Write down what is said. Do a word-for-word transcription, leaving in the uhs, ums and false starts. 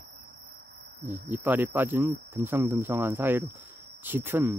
예, 이빨이 빠진 듬성듬성한 사이로 짙은.